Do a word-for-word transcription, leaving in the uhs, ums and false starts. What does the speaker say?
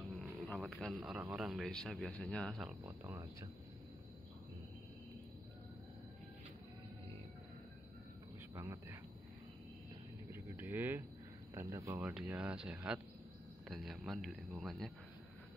Merawatkan orang-orang desa biasanya asal potong aja. Hmm. Ini bagus banget ya. Nah, ini gede-gede, tanda bahwa dia sehat dan nyaman di lingkungannya.